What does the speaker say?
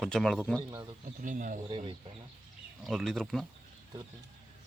கொஞ்சம் மேலே தூக்குங்க. துளி மேலே. ஒரே வைப்பேன். ஒரு திருப்புனா. திருப்பி.